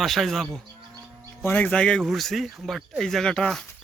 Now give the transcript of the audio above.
বাসায় যাব। অনেক জায়গায় ঘুরছি, বাট এই জায়গাটা।